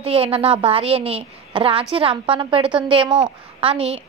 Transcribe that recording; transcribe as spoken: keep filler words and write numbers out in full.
అయిన నా భార్యని రాచి రంపన పెడుతుందేమో అని.